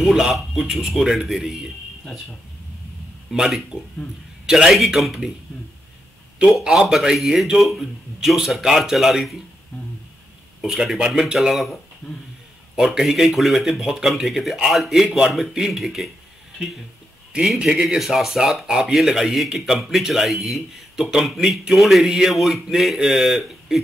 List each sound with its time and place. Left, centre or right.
0.0 s speech: centre
3.3 s speech: centre
4.6 s speech: centre
6.7 s speech: centre
10.6 s speech: centre
12.7 s speech: centre
17.6 s speech: centre